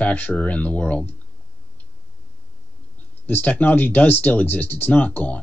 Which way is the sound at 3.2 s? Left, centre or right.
Left.